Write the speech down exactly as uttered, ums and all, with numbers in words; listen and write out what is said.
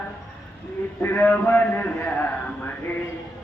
मित्र वनव्यामध्ये.